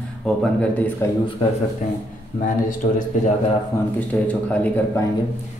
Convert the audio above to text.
Open करते इसका use कर सकते हैं। मैनेज स्टोरेज पे जाकर आप फ़ोन की स्टोरेज को खाली कर पाएंगे।